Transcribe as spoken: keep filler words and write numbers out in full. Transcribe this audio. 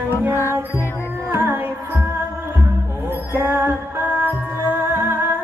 อยากจะได้ฟัง จากปากเธอ